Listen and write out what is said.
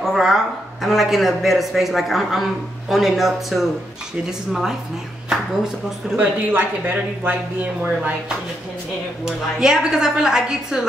Overall, I'm in a better space. I'm on and up to shit. This is my life now. What are we supposed to do? But do you like it better? Do you like being more independent or like? Yeah, because I feel like I get to